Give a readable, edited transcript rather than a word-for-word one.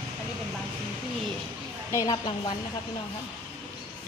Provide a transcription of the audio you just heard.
อันนี้เป็นบางสิ่งที่ได้รับรางวัลนะคะพี่น้องครับ